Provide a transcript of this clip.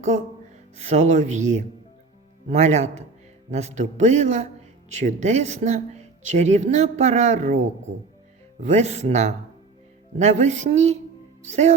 Солов'ї. Малята, наступила чудесна чарівна пора року – весна. Навесні все.